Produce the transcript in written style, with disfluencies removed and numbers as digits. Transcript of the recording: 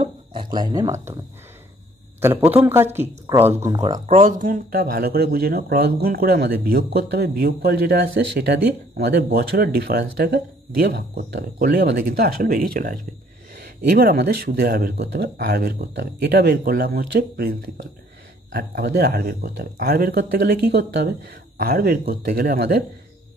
এক লাইনের মাধ্যমে। তাহলে প্রথম কাজ কি? ক্রস গুণ করা। ক্রস গুণটা ভালো করে বুঝে নাও। ক্রস গুণ করে আমাদের বিয়োগ করতে হবে, বিয়োগফল যেটা আসছে সেটা দিয়ে আমাদের বছরের ডিফারেন্সটাকে দিয়ে ভাগ করতে হবে, করলেই আমাদের কিন্তু আসল বেরিয়ে চলে আসবে। এইবার আমাদের সুদের হার বের করতে হবে, আর বের করতে হবে। এটা বের করলাম হচ্ছে প্রিন্সিপাল, আর আমাদের আর বের করতে হবে। আর বের করতে গেলে কি করতে হবে? আর বের করতে গেলে আমাদের